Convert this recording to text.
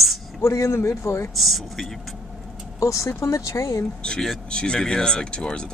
What are you in the mood for? Sleep. We'll sleep on the train. She's giving us like 2 hours of